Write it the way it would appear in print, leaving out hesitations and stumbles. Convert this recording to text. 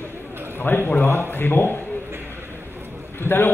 Travail pour le haras de Tréban. Tout à l'heure,